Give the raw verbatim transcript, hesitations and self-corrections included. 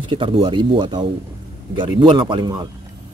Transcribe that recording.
Sekitar dua ribu atau tiga ribuan lah paling mahal.